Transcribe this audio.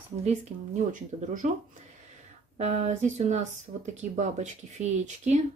С английским не очень-то дружу. Здесь у нас вот такие бабочки, феечки.